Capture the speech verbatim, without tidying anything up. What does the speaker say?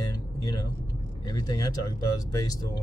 And, you know, everything I talk about is based on.